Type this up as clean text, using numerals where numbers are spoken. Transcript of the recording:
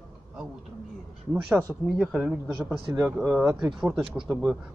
А утром едешь. Ну, сейчас вот мы ехали, люди даже просили открыть форточку, чтобы.